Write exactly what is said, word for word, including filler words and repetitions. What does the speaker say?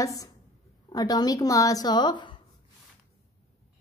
Atomic mass of.